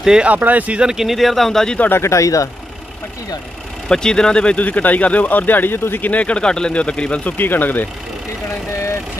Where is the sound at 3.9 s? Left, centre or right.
Centre.